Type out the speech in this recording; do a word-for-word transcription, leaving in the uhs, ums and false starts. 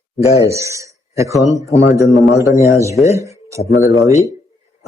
Guys, এখন ওনার জন্য মালটা নিয়ে আসবে আপনাদের ভাবি।